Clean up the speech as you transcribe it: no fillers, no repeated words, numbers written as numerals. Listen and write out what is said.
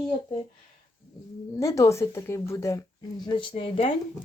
Не досить такий буде значний день.